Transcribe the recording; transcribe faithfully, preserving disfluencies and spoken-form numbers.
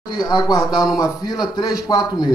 Aguardar numa fila três, quatro meses.